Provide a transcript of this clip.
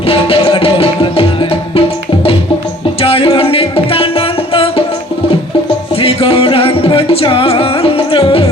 Joy Nityananda Shri Gauranga Chandra.